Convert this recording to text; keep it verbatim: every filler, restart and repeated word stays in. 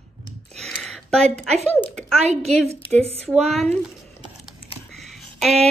But I think I give this one a